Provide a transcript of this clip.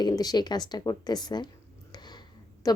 কিন্তু সেই কাজটা করতেছে। তো।